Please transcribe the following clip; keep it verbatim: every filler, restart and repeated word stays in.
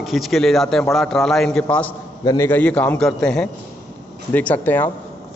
खींच के ले जाते हैं। बड़ा ट्राला है इनके पास, गन्ने का ये काम करते हैं, देख सकते हैं आप।